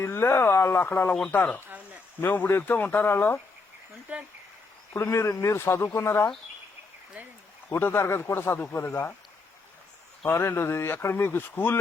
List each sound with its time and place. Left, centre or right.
0.0 s speech: left
1.6 s a sound: right
2.2 s speech: left
4.1 s speech: right
4.9 s speech: left
7.8 s speech: left
10.2 s speech: left